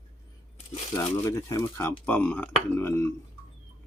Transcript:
สูตร3เราก็จะใช้มะขามป้อมฮะจำนวน